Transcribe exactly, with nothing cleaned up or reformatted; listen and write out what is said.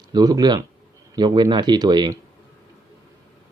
รู้ทุกเรื่อง ยกเว้นหน้าที่ตัวเอง